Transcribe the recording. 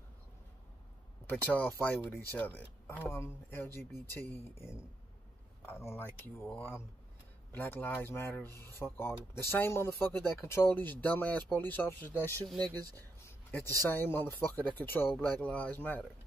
But y'all fight with each other. Oh, I'm LGBT and I don't like you, or I'm Black Lives Matter. Fuck all the same motherfuckers that control these dumbass police officers that shoot niggas. It's the same motherfucker that control Black Lives Matter.